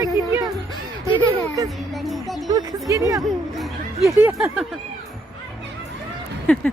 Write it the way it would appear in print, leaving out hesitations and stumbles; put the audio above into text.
Geliyor. Geliyor bu kız. Bu kız geliyor. Geliyor.